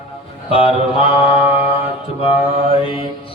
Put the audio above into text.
परमात्मा।